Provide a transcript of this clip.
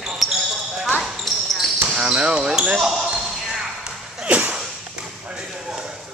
Hot in here. I know, isn't it?